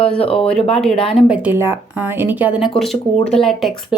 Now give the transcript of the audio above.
ഒരുപാട് ഇടാനും പറ്റില്ല. എനിക്കതിനെക്കുറിച്ച് കൂടുതലായിട്ട്.